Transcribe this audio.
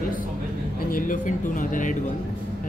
And yellowfin tuna, the red one.